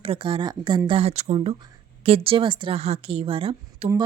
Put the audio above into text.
ಪ್ರಕಾರ ಗಂಧ ಹಚ್ಕೊಂಡು ಗೆಜ್ಜೆ ವಸ್ತ್ರ ಹಾಕಿ ಈ ವಾರ ತುಂಬ.